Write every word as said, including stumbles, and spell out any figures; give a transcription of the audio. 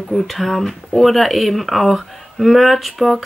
Guthaben oder eben auch Merchbox.